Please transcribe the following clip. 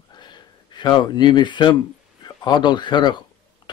Ҫав нимӗҫсем Атӑл 40.